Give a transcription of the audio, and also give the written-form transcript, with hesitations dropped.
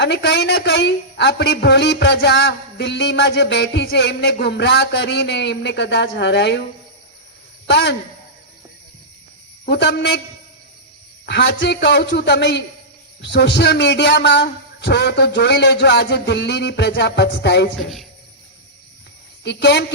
અને કઈ ના કઈ આપણી ભોળી પ્રજા દિલ્હીમાં જે બેઠી છે એમને ગુમરાહ કરીને એમને કદાચ હરાયું. પણ હું તમને હાચે કહું છું, તમે સોશિયલ મીડિયામાં છો તો જોઈ લેજો, આજે દિલ્હીની પ્રજા પછતાય છે કે કેમ.